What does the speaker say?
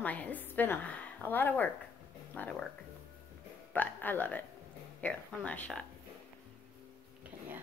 This has been a lot of work, a lot of work, but I love it. Here, one last shot. Can you?